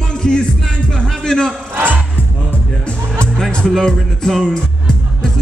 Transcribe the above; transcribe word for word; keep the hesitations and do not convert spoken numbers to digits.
Monkey is slang for having a... Oh, yeah. Thanks for lowering the tone.